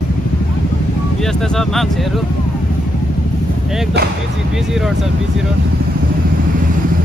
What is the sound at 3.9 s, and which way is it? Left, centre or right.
Speech, right.